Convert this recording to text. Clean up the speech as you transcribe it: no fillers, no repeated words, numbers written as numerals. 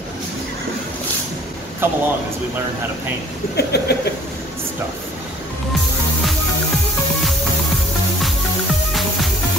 Come along as we learn how to paint stuff.